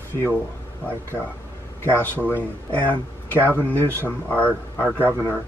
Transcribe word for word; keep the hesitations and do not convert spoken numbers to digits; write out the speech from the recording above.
Fuel, like uh, gasoline. And Gavin Newsom, our, our governor,